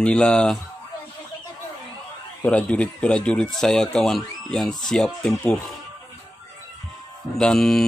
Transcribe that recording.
Inilah prajurit-prajurit saya kawan yang siap tempur. Dan